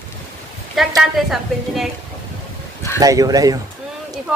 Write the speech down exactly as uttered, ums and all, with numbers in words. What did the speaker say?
จักตัดเลยสับเป็นจังได๋ ได้อยู่ได้อยู่ อืมอีพ่อ